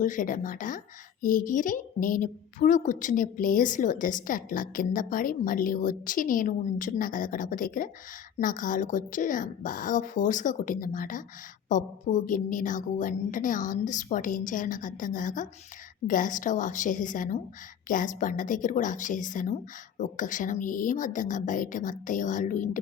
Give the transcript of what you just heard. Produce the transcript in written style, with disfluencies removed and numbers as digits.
Shed అన్నమాట. ఎగిరి నేను ఎప్పుడూ కూర్చునే ప్లేస్లో జస్ట్ అట్లా కింద పడి మళ్ళీ వచ్చి నేను నుంచున్నా కదా గడప దగ్గర, నా కాలుకొచ్చి బాగా ఫోర్స్గా కొట్టిందన్నమాట. పప్పు గిన్నె నాకు వెంటనే on the spot ఏం చేయాలో నాకు అర్థం కాక gas stove off చేసేసాను. గ్యాస్ బండ దగ్గర కూడా ఆఫ్ చేసేసాను. ఒక్క క్షణం ఏం అర్థం కాక బయట మా అత్తయ్య వాళ్ళు ఇంటి.